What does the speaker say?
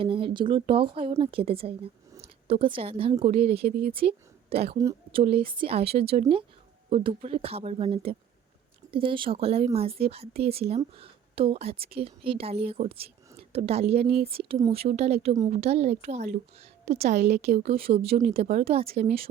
না, যেগুলো টক হয় ও না খেতে চায় না। তো ওকে স্নান ধান করিয়ে রেখে দিয়েছি। তো এখন চলে এসেছি আয়ুষের জন্যে ও দুপুরের খাবার বানাতে। তো যেহেতু সকালে আমি মাছ দিয়ে ভাত দিয়েছিলাম, তো আজকে এই ডালিয়া করছি। তো ডালিয়া নিয়েছি একটু মুসুর ডাল, একটু মুগ ডাল আর একটু আলু। তো চাইলে কেউ কেউ সবজিও নিতে পারো। তো আজকে আমি।